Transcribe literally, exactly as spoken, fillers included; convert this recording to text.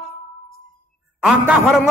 آقا فرما۔